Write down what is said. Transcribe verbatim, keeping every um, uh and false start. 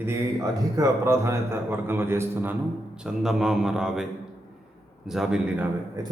ఇది అధిక ప్రాధాన్యత వర్గంలో చేస్తున్నాను. చందమామ రావే జాబిల్లి రావే. అయితే.